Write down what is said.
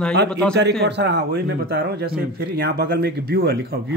अब इनका record sir, हाँ वही मैं बता रहा हूँ। जैसे फिर यहाँ बगल में एक व्यू है लिखा, व्यू।